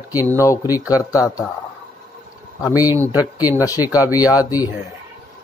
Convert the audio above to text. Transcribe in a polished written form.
की नौकरी करता था। अमीन ड्रग के नशे का भी आदी है।